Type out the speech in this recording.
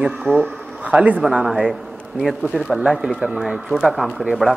नीयत को खालिस बनाना है, नीयत को सिर्फ अल्लाह के लिए करना है, छोटा काम करे बड़ा।